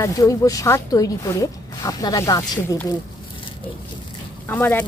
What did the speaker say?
জৈব সার তৈরি করে আপনারা গাছে দেবেন। আমার এক।